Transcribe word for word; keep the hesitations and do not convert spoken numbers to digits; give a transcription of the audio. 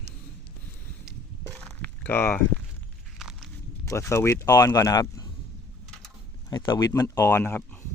ก็ เปิดสวิตช์ on ก่อนนะครับ ให้สวิตช์มัน on นะครับ